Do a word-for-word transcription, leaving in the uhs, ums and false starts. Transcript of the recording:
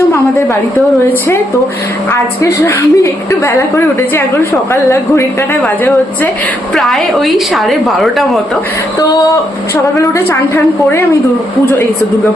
আমাদের বাড়িতেও রয়েছে। তো আজকে আমি একটু বেলা করে উঠেছি, এখন সকাল ঘড়ির কাঁটায় বাজে হচ্ছে প্রায় ওই সাড়ে বারোটা মতো। তো সকালবেলা উঠে চান টান করে আমি পুজো, এই দুর্গা।